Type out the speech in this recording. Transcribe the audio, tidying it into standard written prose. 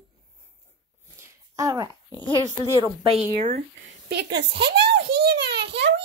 All right, here's little bear. Because, hello, Hannah, how are